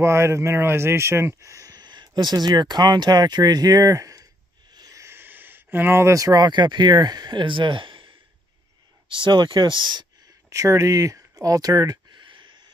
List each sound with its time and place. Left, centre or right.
0.0 s speech: right
4.9 s a sound: right
6.1 s speech: right
9.1 s speech: right
10.5 s speech: right
12.1 s a sound: right